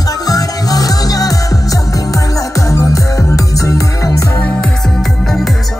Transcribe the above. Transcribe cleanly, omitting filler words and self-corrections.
Anh nơi đây mong nhớ em, trong tim anh lại càng còn thêm suy nghĩ anh sai vì sự thật em đủ rồi.